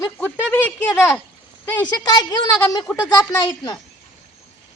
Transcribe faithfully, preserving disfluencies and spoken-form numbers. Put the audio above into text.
मी कुठं बी हे केलं, टेन्शन काय घेऊ नका, मी कुठं जात नाही इथनं.